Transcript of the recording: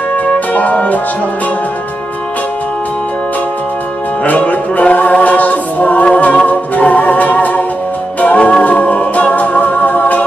Our time, and the grass won't grow. Oh my.